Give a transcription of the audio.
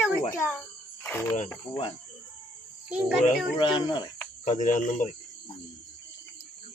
പൂവാൻ. പൂവാൻ. പൂവാന്ന് പറയും. കതിരാന്നും പറയും.